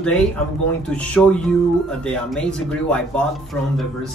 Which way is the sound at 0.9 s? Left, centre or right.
Centre.